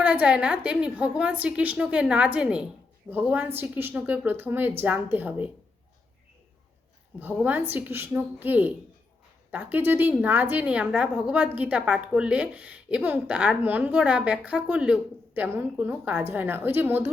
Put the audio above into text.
করা যায় না, তেমনি ভগবান শ্রীকৃষ্ণকে না জেনে ভগবান শ্রীকৃষ্ণকে প্রথমে জানতে হবে। ভগবান শ্রীকৃষ্ণ কে, তাকে যদি না জেনে আমরা ভগবদ্গীতা পাঠ করলে এবং তার মন গড়া ব্যাখ্যা করলেও তেমন কোনো কাজ হয় না। ওই যে মধুর।